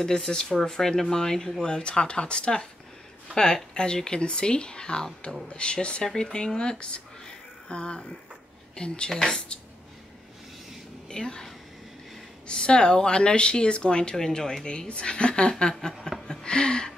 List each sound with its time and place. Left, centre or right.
0.0 s speech: centre
3.7 s speech: centre
9.1 s speech: centre
11.1 s speech: centre
12.4 s speech: left
14.1 s speech: centre
15.9 s chuckle: centre
16.3 s a sound: left